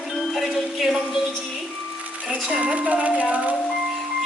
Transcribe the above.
가려져 있기에 망정이지. 그렇지 않았더라면.